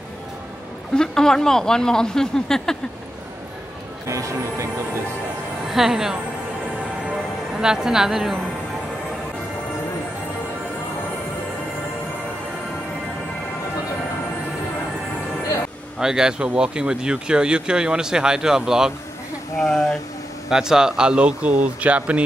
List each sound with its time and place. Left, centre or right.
0.9 s speech: centre
4.1 s speech: right
5.7 s a woman's voice: centre
7.5 s speech: centre
16.0 s speech: centre
19.6 s speech: centre
20.4 s speech: centre